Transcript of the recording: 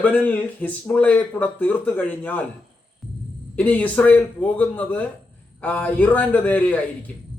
ലെബനനിൽ ഹിസ്ബുള്ളയെ കൂടെ തീർത്തു കഴിഞ്ഞാൽ ഇനി ഇസ്രയേൽ പോകുന്നത് ഇറാന്റെ നേരെയായിരിക്കും.